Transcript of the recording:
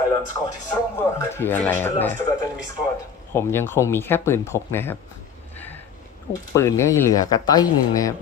คืออะไรครับเนี่ย ผมยังคงมีแค่ปืนพกนะครับ ลูกปืนก็เหลือกระต้อยหนึ่งนะครับ